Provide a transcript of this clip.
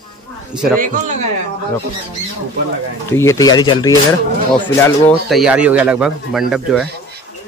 इसे रखो रखो। तो ये तैयारी चल रही है इधर, और फिलहाल वो तैयारी हो गया लगभग मंडप जो है।